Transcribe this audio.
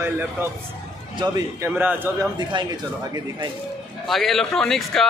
Laptops, जो भी camera, जो भी हम दिखाएंगे, चलो आगे दिखाएंगे। आगे इलेक्ट्रॉनिक्स का।